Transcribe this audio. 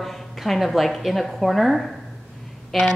kind of like in a corner. And